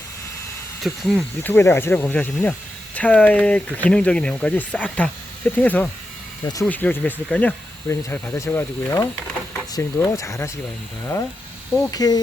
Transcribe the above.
제품 유튜브에다가 아시라고 검색하시면요, 차의 그 기능적인 내용까지 싹 다 세팅해서 제가 출고시키려고 준비했으니까요. 고객님 잘 받으셔가지고요, 주행도 잘 하시기 바랍니다. 오케이.